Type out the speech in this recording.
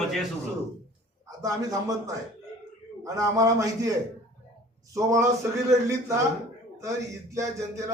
सुरू. आता आम्ही थांबत नाही आणि आम्हाला माहिती आहे, सोबाळा सगळी लढलीत ना तर इथल्या जनतेला.